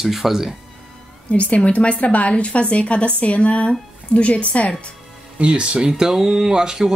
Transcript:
De fazer. Eles têm muito mais trabalho de fazer cada cena do jeito certo. Isso, então acho que o